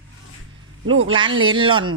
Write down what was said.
ลูกหลานเหลนหล่อน